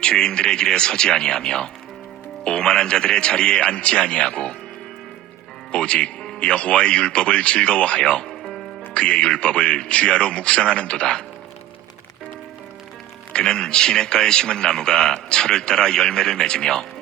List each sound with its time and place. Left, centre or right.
0.0 s a man's voice: centre
5.7 s a man's voice: centre
13.3 s a man's voice: centre